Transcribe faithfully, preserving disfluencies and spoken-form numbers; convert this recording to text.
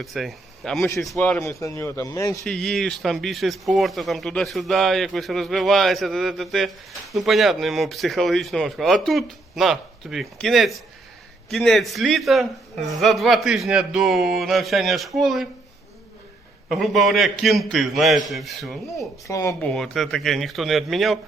Цей. А ми ще й сваримось на нього, там менше їж, там більше спорту, там туди-сюди, якось розвивайся, т-т-т. Ну, понятно, йому психологічно важко. А тут, на, тобі, кінець, кінець літа, за два тижні до навчання школи, грубо говоря, кенти, знаєте, все. Ну, слава Богу, це таке ніхто не відміняв.